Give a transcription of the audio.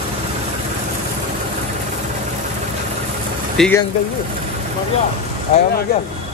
ठीक है अंकल जी, आया मजा।